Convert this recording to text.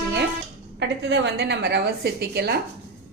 அடுத்ததாக வந்து நம்ம ரவை சேர்த்திக்கலாம்.